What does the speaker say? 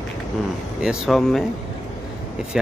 ये सब में।